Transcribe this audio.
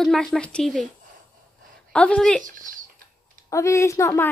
Mash Mash TV. Obviously it's not my.